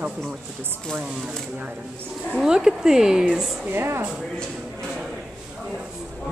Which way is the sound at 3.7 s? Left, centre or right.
Right.